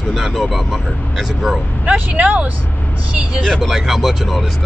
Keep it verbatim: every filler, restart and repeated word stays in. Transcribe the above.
Would not know about Maher as a girl. No, she knows. She just Yeah, but like how much and all this stuff.